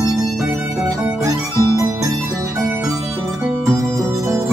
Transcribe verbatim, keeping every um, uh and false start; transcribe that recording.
(no speech)